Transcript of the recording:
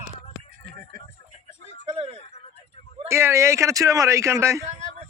এইখানে ছুঁড়ে মার, এইখানটায়।